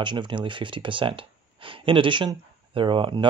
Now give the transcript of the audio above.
Of nearly 50%. In addition, there are no